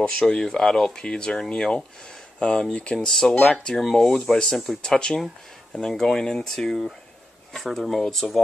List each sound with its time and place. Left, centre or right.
0.3 s speech: centre
3.1 s speech: centre